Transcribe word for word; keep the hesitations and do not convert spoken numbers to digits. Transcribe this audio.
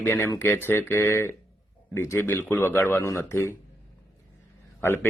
બેન એમ કહે છે કે ડીજે બિલકુલ વગાડવાનું નથી. અલ્પે.